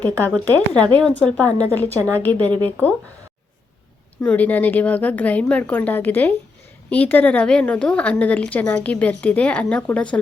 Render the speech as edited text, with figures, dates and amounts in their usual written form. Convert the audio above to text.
ಬೇಕಾಗುತ್ತೆ. ರವೆ ಒಂದು ಸ್ವಲ್ಪ ಅನ್ನದಲ್ಲಿ ಚೆನ್ನಾಗಿ ಬೆರಿಬೇಕು. ನೋಡಿ, ನಾನಿಲ್ಲಿ ಇವಾಗ ಗ್ರೈಂಡ್ ಮಾಡ್ಕೊಂಡಾಗಿದೆ. ಈ ಥರ ರವೆ ಅನ್ನೋದು ಅನ್ನದಲ್ಲಿ ಚೆನ್ನಾಗಿ ಬೆರ್ತಿದೆ. ಅನ್ನ ಕೂಡ ಸ್ವಲ್ಪ.